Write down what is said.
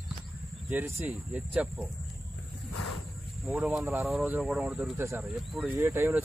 Jersey, HF 360 రోజులు కూడా దొరుకుతాయి సార్. ఎప్పుడు ఏ టైంలో.